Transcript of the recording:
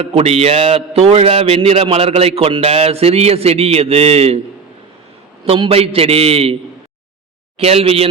கூடிய தூழ வெண்ணிற மலர்களை கொண்ட சிறிய செடி எது? தும்பை செடி. கேள்வி எண்.